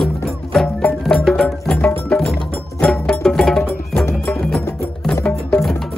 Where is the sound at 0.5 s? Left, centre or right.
Centre.